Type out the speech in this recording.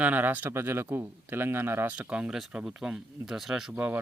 తెలంగాణ రాష్ట్ర ప్రజలకు తెలంగాణ రాష్ట్ర కాంగ్రెస్ ప్రభుత్వం దసరా శుభవార్త.